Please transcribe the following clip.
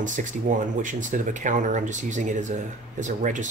61, which instead of a counter, I'm just using it as a register.